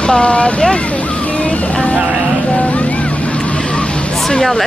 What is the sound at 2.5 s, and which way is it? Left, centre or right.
Boat, left.